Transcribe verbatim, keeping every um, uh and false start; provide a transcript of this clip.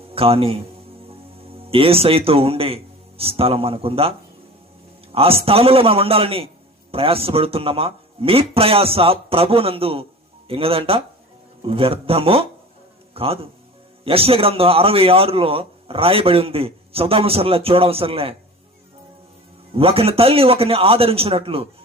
కానీ ఏసైతో ఉండే స్థలం మనకుందా? ఆ స్థలములో మనం ఉండాలని ప్రయాసపడుతున్నామా? మీ ప్రయాస ప్రభునందు ఎంగదంట వ్యర్థము కాదు. యెషయా గ్రంథం అరవై ఆరులో రాయబడి ఉంది. చదవసర్లే, చూడవసర్లే. ఒకని తల్లి ఒకరిని ఆదరించినట్లు.